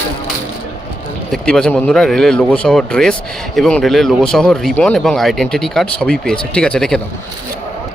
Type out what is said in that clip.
দেখতেই পাচ্ছেন বন্ধুরা, রেলের লোগো সহ ড্রেস এবং রেলের লোগো সহ রিবন এবং আইডেন্টিটি কার্ড সবই পেয়েছে। ঠিক আছে, রেখে দাও।